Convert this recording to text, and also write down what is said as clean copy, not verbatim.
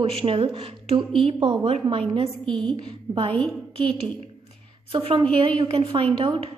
Proportional to e power minus E by kT. So from here you can find out.